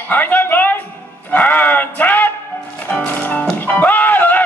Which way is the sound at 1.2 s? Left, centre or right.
Left.